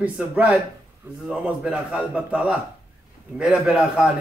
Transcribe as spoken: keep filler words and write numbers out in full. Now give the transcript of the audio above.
Piece of bread, this is almost beracha batala. You made a beracha.